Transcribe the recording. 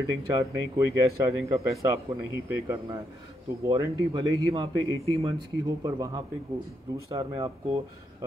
Charge नहीं, कोई gas charging का पैसा आपको नहीं पे करना है। तो वारंटी भले ही वहाँ पे 80 मंथ्स की हो, पर वहाँ पे ब्लू स्टार में आपको